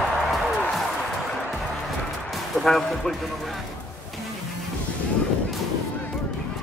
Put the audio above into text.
The pass complete to number.